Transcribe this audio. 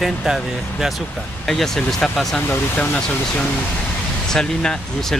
De azúcar. A ella se le está pasando ahorita una solución salina y se